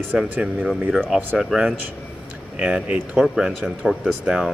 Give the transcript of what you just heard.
17mm offset wrench and a torque wrench and torque this down.